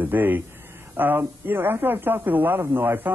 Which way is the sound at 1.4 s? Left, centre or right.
Right.